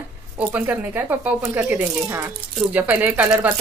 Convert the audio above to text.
Open करने का है, पप्पा ओपन करके देंगे. हाँ, रुक जा, पहले कलर बता.